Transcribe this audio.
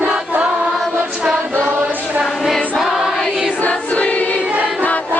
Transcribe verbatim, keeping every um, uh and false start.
Наталочка, дочка, нехай із нас вийде.